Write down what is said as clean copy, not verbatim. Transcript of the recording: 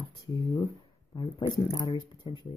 To buy replacement batteries potentially.